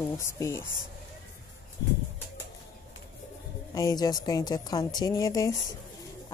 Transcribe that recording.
Space. And you're just going to continue this.